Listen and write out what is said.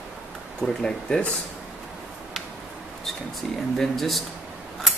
Put it like this, as you can see, and then just